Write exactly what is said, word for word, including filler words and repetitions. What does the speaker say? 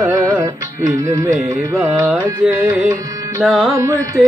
इनमें बाजे नाम।